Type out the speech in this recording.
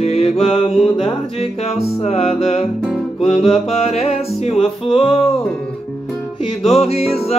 Chego a mudar de calçada quando aparece uma flor e dou risada.